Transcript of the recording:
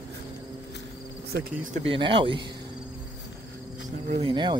Looks like it used to be an alley. It's not really an alley.